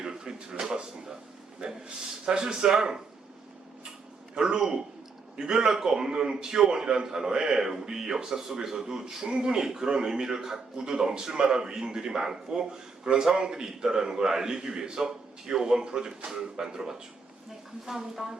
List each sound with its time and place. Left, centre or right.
0.0 s a sound: right
0.6 s a man's voice: centre
2.2 s a man's voice: right
4.4 s a man's voice: centre